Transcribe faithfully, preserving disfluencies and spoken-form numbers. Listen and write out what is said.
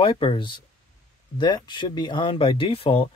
Wipers, that should be on by default.